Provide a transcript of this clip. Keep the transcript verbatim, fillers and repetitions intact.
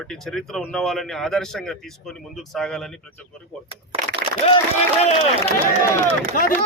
చరిత్ర ఉన్న వాళ్ళని ఆదర్శంగా తీసుకొని ముందుకు సాగాలని ప్రతి ఒక్కరు కోరుతున్నాను.